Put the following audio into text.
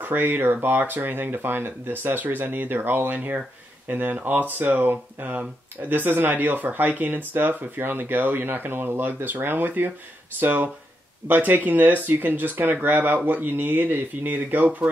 crate or a box or anything to find the accessories I need. They're all in here. And then also, this isn't ideal for hiking and stuff. If you're on the go, you're not going to want to lug this around with you. So by taking this, you can just kind of grab out what you need. If you need a GoPro.